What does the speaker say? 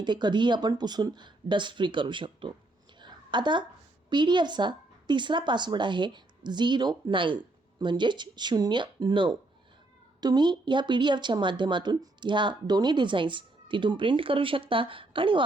ते कधीही आपण पुसून डस्ट फ्री करू शकतो. आता PDFचा तिसरा पासवर्ड आहे 09, म्हणजेच 09. तुम्ही या PDFच्या माध्यमातून ह्या दोन्ही डिझाईन्स तिथून प्रिंट करू शकता आणि.